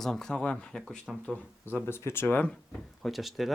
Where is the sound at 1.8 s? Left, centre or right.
Left.